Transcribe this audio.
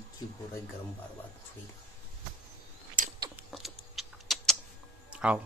क्यों हो रहा है गरम बार बार। आओ।